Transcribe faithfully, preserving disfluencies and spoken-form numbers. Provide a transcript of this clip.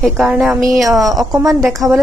সেইকাৰণে আমি অকণমান দেখাবলৈ।